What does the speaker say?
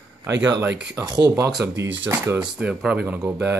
I got like a whole box of these just because they're probably gonna go bad.